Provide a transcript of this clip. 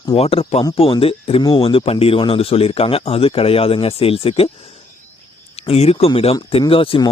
Water pump வந்து remove வந்து பண்ணிடுவோன்னு வந்து சொல்லியிருக்காங்க. அது கிடையாதுங்க சேல்ஸுக்கு. இருக்கும் இடம் தென்காசி.